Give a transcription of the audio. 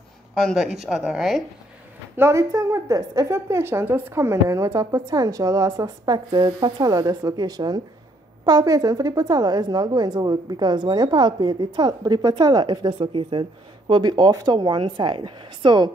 under each other, right? Now, the thing with this, if your patient is coming in with a potential or suspected patellar dislocation, palpating for the patella is not going to work because when you palpate, the patella, if dislocated, will be off to one side. So